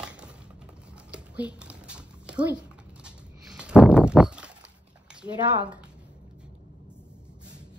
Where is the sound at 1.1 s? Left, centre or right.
Centre.